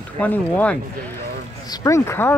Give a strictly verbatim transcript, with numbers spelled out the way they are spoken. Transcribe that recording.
twenty-one. Spring car.